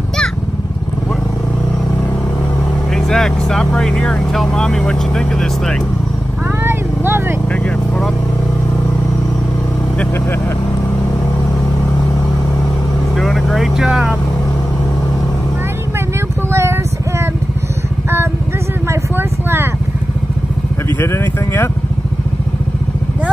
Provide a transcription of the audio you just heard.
Yeah. What? Hey Zach, stop right here and tell Mommy what you think of this thing. I love it. Can I get a foot up? He's doing a great job. Riding my new Polaris, and this is my fourth lap. Have you hit anything yet?